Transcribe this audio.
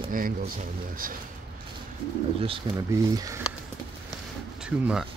Angles on this are just going to be too much.